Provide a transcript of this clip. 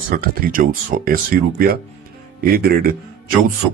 65થી 1480 રૂપિયા, એ ગ્રેડ 1400.